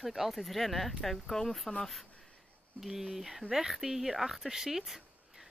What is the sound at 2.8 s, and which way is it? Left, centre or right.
Speech, centre.